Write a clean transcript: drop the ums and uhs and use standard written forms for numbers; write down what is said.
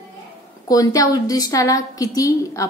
कोणत्या उद्दिष्टाला किती.